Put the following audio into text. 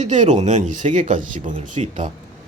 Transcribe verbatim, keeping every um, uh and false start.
최대로는 이 세 개까지 집어넣을 수 있다.